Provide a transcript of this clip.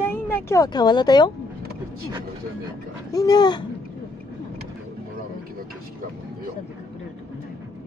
いいな、今日は河原だよ。違うじゃねえか。いいな。野良向きの景色だもんねよ。隠れるとこない。